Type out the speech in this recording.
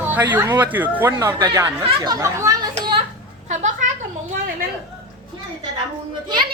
ถ้าอยู่มันว่าถือคนนอกแต่ยานมันเสียมา ม่วงนะเสือถามว่าค่ากันมะม่วงเลยแม่ง เฮีย